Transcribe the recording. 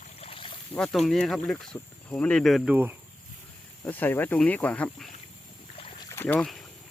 ว่าตรงนี้ครับลึกสุด ผมไม่ได้เดินดู แล้วใส่ไว้ตรงนี้ก่อนครับ เดี๋ยว